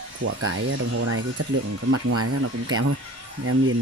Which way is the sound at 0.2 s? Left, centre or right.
Right.